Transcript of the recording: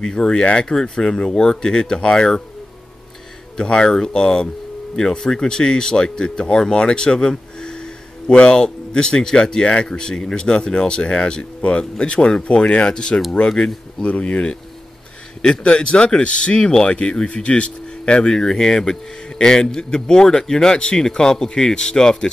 Be very accurate for them to work to hit the higher, you know, frequencies, like the harmonics of them. Well, this thing's got the accuracy, and there's nothing else that has it. But I just wanted to point out this is a rugged little unit. It's not going to seem like it if you just have it in your hand, but and the board, you're not seeing the complicated stuff that's